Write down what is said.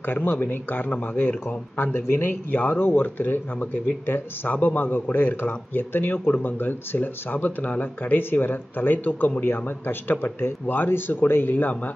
கர்ம வினை காரணமாக இருக்கும். அந்த வினை யாரோ ஒருத்தர் நமக்கு விட்ட சாபமாக கூட இருக்கலாம். எத்தனையோ குடும்பங்கள் சில சாபத்தினால கடைசி வரை தலை தூக்க முடியாம கஷ்டப்பட்டு வாரிசு கூட இல்லாம.